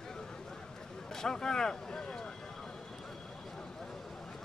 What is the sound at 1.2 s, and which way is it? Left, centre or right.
Speech, centre.